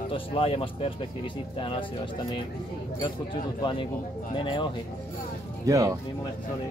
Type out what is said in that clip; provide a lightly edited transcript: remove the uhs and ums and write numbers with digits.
Tuossa laajemmassa perspektiivissä itseään asioista, niin jotkut jutut vaan niin kuin menee ohi. Niin mun mielestä se oli.